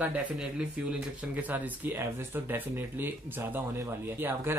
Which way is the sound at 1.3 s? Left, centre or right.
Right.